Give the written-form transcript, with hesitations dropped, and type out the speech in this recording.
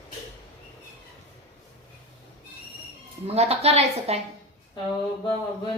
मग आता करायचं काय? अहो बाबा.